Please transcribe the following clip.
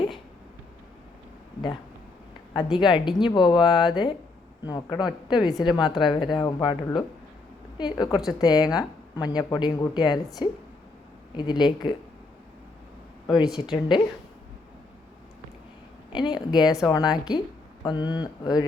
ഇതാ അധികം അടിഞ്ഞു പോവാതെ നോക്കണം. ഒറ്റ വിസിൽ മാത്രമേ വരാൻ പാടുള്ളൂ. കുറച്ച് തേങ്ങ മഞ്ഞൾപ്പൊടിയും കൂട്ടി അരച്ച് ഇതിലേക്ക് ഒഴിച്ചിട്ടുണ്ട്. ഇനി ഗ്യാസ് ഓണാക്കി ഒന്ന് ഒരു.